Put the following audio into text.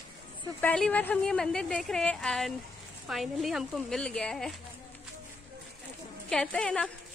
तो पहली बार हम ये मंदिर देख रहे हैं एंड फाइनली हमको मिल गया है। कहते हैं ना।